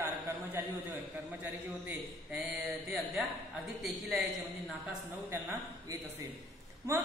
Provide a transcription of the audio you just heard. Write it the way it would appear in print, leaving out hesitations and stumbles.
कर्मचारी जे होते ते अगदी टेकीला यायचे, म्हणजे नाकास नऊ त्यांना येत असेल. मग.